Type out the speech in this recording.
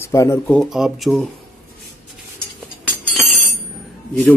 spanner को आप जो ये जो